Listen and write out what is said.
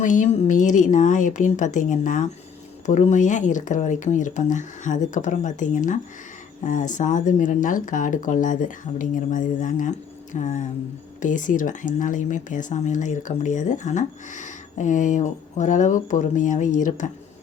பொறுமையும் மீறி நான் எப்படின்னு பார்த்தீங்கன்னா பொறுமையாக இருக்கிற வரைக்கும் இருப்பேங்க. அதுக்கப்புறம் பார்த்திங்கன்னா சாது மிரண்டால் காடு கொள்ளாது அப்படிங்கிற மாதிரி தாங்க பேசிடுவேன். என்னாலையுமே பேசாமையெல்லாம் இருக்க முடியாது. ஆனால் ஓரளவு பொறுமையாகவே இருப்பேன்.